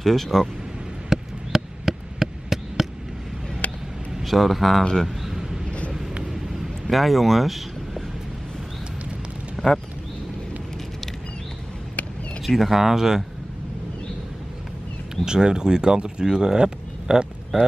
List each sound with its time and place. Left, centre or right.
0.0 s speech: centre
1.1 s a sound: centre
3.6 s a sound: left
4.2 s a man's voice: centre
5.0 s a sound: centre
5.7 s vehicle: left
6.9 s speech: centre
9.6 s speech: centre
12.4 s speech: centre
15.2 s speech: centre